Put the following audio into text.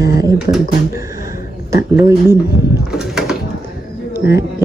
Em Phượng còn tặng đôi pin. Đấy.